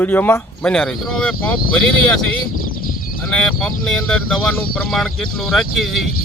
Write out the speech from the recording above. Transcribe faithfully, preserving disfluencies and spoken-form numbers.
વિડીયોમાં બન્યા રહેજો. હવે પંપ ભરી રહ્યા છે અને પંપની અંદર દવાનું પ્રમાણ કેટલું રાખીએ છીએ.